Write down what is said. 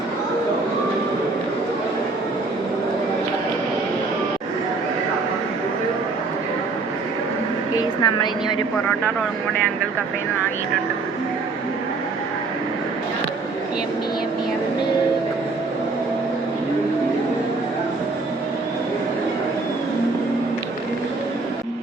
Guys, നമ്മളിനി ഒരു പൊറോട്ട റോളും കൂടെ അങ്കിൾ കഫേന്ന് വാങ്ങിയിട്ടുണ്ട്. Yummy yummy yummy.